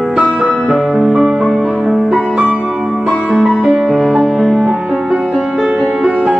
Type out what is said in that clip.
(no speech)